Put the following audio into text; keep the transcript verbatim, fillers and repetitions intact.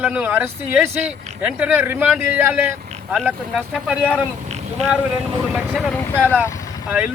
వాళ్ళను అరెస్ట్ చేసి వెంటనే రిమాండ్ చేయాలి. వాళ్ళకు నష్టపరిహారం సుమారు రెండు మూడు లక్షల రూపాయల ఆ ఇల్లు.